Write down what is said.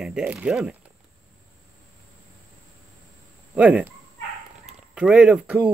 Dadgummit. Wait a minute. Creative Cool.